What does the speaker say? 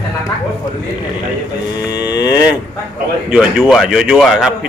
ยั่วยั่วยั่วยั่วครับพี่